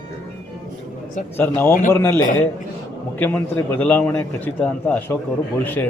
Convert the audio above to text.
Sir, ನವೆಂಬರ್ನಲ್ಲಿ ಮುಖ್ಯಮಂತ್ರಿ ಬದಲಾವಣೆ ಖಚಿತ ಅಂತ ಅಶೋಕ್ ಅವರು ಭವಿಷ್ಯ.